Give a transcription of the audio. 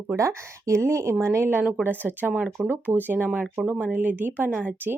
ಕೂಡ ಎಲ್ಲಿ ಮನೆಯೆಲ್ಲನೂ ಕೂಡ ಸ್ವಚ್ಛ ಮಾಡಿಕೊಂಡು ಪೂಜೆನ ಮಾಡಿಕೊಂಡು ಮನೆಯಲ್ಲಿ ದೀಪನ ಹಚ್ಚಿ.